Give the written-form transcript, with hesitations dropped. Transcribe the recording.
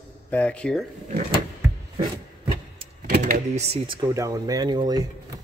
Back here. And these seats go down manually.